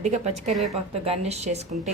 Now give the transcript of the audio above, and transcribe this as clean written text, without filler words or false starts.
కొద్దిగా పచ్చికరివేపాకుతో గార్నిష్ చేసుకుంటే.